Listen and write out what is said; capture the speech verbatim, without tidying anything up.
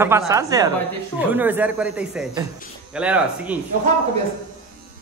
Vai passar zero. Vai ter choro. Júnior zero quarenta e sete. Galera, ó, seguinte. Eu roubo a cabeça.